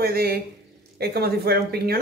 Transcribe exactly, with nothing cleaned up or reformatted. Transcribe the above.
Puede, es como si fuera un piñonazo.